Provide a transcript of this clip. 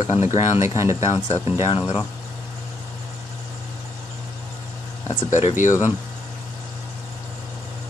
On the ground, they kind of bounce up and down a little. That's a better view of them.